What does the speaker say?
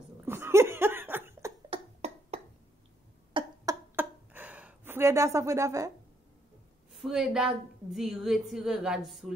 Freda, sa Freda fè? Freda di retire rad sou.